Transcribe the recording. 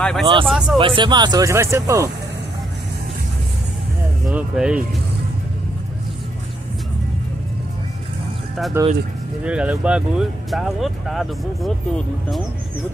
Vai ser massa hoje. Vai ser massa, hoje vai ser bom. É louco aí. Você tá doido. Você viu, galera? O bagulho tá lotado, bugou tudo. Então, siga.